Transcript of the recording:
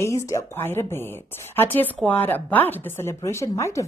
Quite a bit. Hatia Squad, but the celebration might have